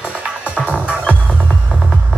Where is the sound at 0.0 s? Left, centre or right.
Right.